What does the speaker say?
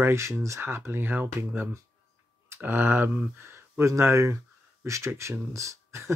Happily helping them with no restrictions.